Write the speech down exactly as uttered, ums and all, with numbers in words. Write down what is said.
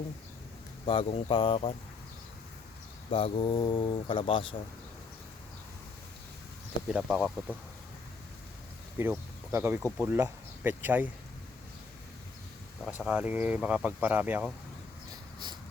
Bagong pakan. Bagong kalabasa. Ito, pinapakak ko to. Pinu gagawin ko punla, pechay. Baka sakali makapagparami ako.